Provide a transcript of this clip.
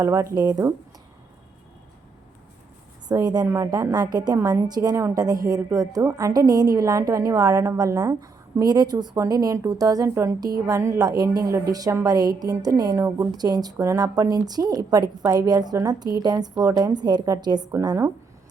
అలవాటు లేదు. సో ఇదనమాట. నాకైతే మంచిగానే ఉంటుంది హెయిర్ గ్రోత్. అంటే నేను ఇలాంటివన్నీ వాడడం వల్ల మీరే చూసుకోండి. నేను 2021 ఎండింగ్లో డిసెంబర్ 18 నేను గుండు చేయించుకున్నాను. అప్పటి నుంచి ఇప్పటికి 5 ఇయర్స్లోన 3 times 4 times hair cut చేసుకున్నాను.